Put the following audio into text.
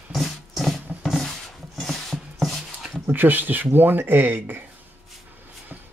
With just this one egg.